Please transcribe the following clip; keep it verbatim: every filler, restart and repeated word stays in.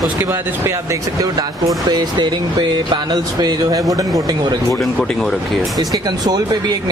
उसके बाद इस पे आप देख सकते हो डैशबोर्ड पे, स्टीयरिंग पे, पैनल्स पे जो है वुडन कोटिंग हो रखी है। वुडन कोटिंग हो रखी है। इसके कंसोल पे भी एक।